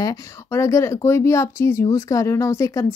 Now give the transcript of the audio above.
और अगर कोई भी आप चीज़ यूज़ कर रहे हो ना, उसे।